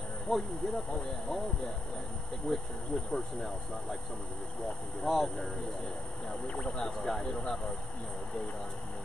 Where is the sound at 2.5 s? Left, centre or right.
Left.